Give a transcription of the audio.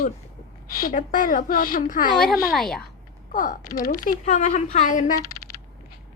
สูตรแอปเปิลเหรอพวกเราทำพาย เอาไว้ทำอะไรอ่ะ ก็ไม่รู้สิเรามาทำพายกันป่ะ